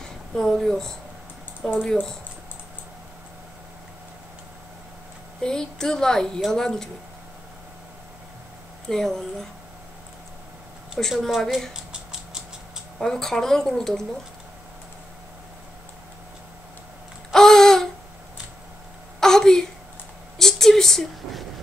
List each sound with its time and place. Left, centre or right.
0.0 s a woman's voice: centre
5.4 s a woman's voice: centre
8.8 s a woman's voice: centre
11.0 s a woman's voice: centre
11.7 s rodents: centre
13.0 s a woman's voice: centre
17.3 s a sound: centre
19.1 s a sound: centre
20.3 s speech: centre